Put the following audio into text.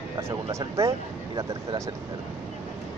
La segunda es el pez y la tercera es el cerdo.